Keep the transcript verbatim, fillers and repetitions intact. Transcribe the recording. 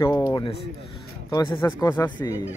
Todas esas cosas y.